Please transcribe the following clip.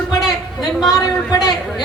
ഉൾപ്പെടെ, നെന്മാറ ഉൾപ്പെടെ.